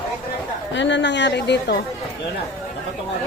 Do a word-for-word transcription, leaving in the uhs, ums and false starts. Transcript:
Ano na nangyari dito? Yun na. Dapat.